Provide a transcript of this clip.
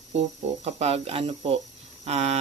Upo kapag ano po,